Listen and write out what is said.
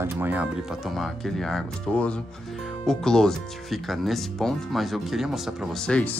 De manhã abrir para tomar aquele ar gostoso. O closet fica nesse ponto, mas eu queria mostrar para vocês.